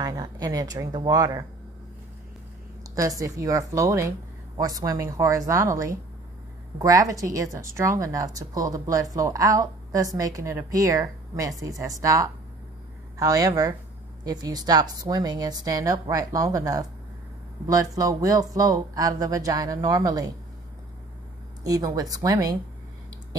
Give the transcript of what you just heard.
And entering the water. Thus, if you are floating or swimming horizontally, gravity isn't strong enough to pull the blood flow out, thus making it appear menses has stopped. However, if you stop swimming and stand upright long enough, blood flow will flow out of the vagina normally. Even with swimming,